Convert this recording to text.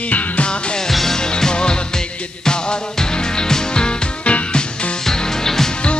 My hand is for the naked body.